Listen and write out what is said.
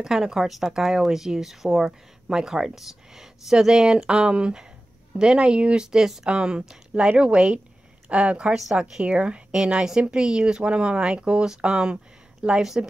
The kind of cardstock I always use for my cards. So then I use this lighter weight cardstock here, and I simply use one of my Michael's Life's a